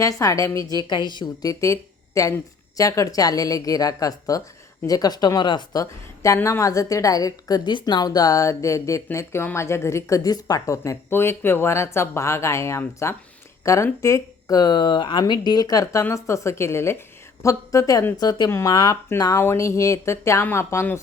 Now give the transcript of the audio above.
त्या साड्या मी जे काही शिवते ते त्यांच्याकडचे आलेले गिराक असतं, म्हणजे कस्टमर असतं, त्यांना माझं ते डायरेक्ट कधीच नाव देत नाहीत किंवा माझ्या घरी कधीच पाठवत नाहीत. तो एक व्यवहाराचा भाग आहे आमचा, कारण ते आम्ही डील करतानाच तसं केलेलं आहे. फक्त त्यांचं ते माप, नाव आणि हे येतं त्या मापानुसार.